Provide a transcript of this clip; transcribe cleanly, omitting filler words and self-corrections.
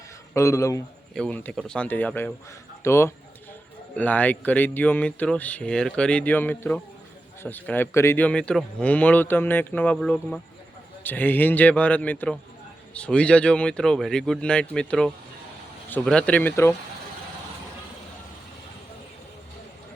એવું નથી કરવું, શાંતિથી આપણે એવું. તો લાઈક કરી દો મિત્રો, શેર કરી દો મિત્રો, સબસ્ક્રાઈબ કરી દો મિત્રો. હું મળું તમને એક નવા બ્લોગમાં. જય હિન્દ, જય ભારત મિત્રો. સુઈ જાજો મિત્રો. Very good night મિત્રો, શુભરાત્રિ મિત્રો.